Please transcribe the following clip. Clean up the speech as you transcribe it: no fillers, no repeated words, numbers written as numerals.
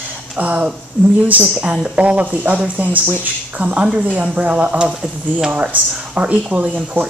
Music and all of the other things which come under the umbrella of the arts are equally important.